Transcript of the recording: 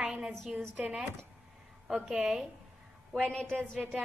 Sign is used in it. Okay, when it is written.